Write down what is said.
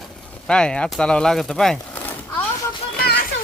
पाय आज चालावं लागत पाय. अहो पप्पा, मग असं.